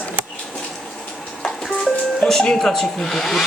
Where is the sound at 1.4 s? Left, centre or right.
Centre.